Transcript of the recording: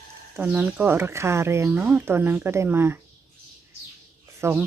ตอนนั้นก็ราคาแรงเนาะตอนนั้นก็ได้มา สอง